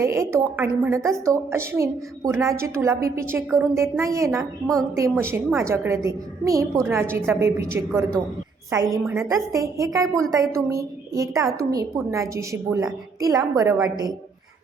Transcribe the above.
येतो आणि म्हणत असतो, अश्विन, पूर्णाजी तुला बीपी चेक करून देत नाही आहे ना, मग ते मशीन माझ्याकडे दे, मी पूर्णाजीचा बीपी चेक करतो. सायली म्हणत असते, हे काय बोलताय तुम्ही, एकदा तुम्ही पूर्णाजीशी बोला, तिला बरं वाटेल.